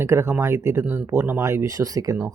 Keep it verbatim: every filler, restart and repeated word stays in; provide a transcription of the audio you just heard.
അനുഗ്രഹമായി തീരുന്നെന്ന് പൂർണ്ണമായി വിശ്വസിക്കുന്നു.